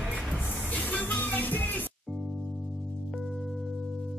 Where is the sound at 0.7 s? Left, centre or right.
Left.